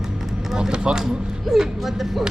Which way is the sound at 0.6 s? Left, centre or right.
Right.